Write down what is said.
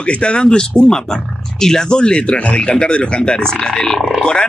Lo que está dando es un mapa. Y las dos letras, las del Cantar de los Cantares y las del Corán,